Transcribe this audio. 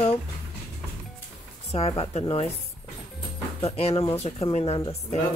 Sorry about the noise. The animals are coming down the stairs.